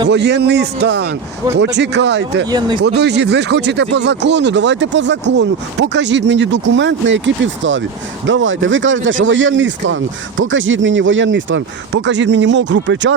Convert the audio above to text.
Воєнний стан. Почекайте. Подождіть, ви ж хочете по закону, давайте по закону. Покажіть мені документ, на якій підставі. Давайте. Ви кажете, що воєнний стан. Покажіть мені воєнний стан. Покажіть мені мокру печатку.